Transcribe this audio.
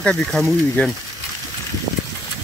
Kan vi komme ud igen.